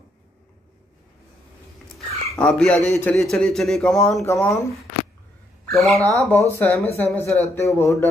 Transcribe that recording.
आप भी आ जाइए, चलिए चलिए चलिए, कमान कमान कमान। आप बहुत सहमे सहमे से रहते हो, बहुत डर।